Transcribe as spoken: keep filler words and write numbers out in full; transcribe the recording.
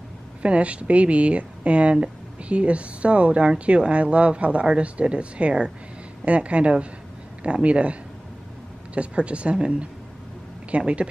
Finished baby, and he is so darn cute, and I love how the artist did his hair, and that kind of got me to just purchase him, and I can't wait to